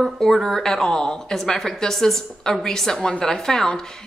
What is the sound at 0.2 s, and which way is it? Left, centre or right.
A woman's voice, centre.